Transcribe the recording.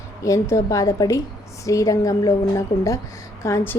ఎంతో బాధపడి శ్రీరంగంలో ఉండకుండా కాంచీ.